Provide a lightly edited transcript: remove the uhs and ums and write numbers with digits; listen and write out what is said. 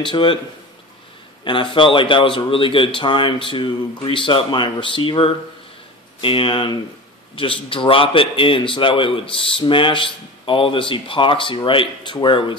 Into it, and I felt like that was a really good time to grease up my receiver and just drop it in so that way it would smash all this epoxy right to where it would.